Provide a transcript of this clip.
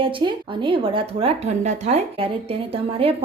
છે અને વડા થોડા ઠંડા થાય ત્યારે તેને તમારે.